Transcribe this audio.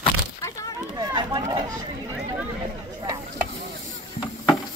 I wanted to make sure you didn't know you were going to get trapped.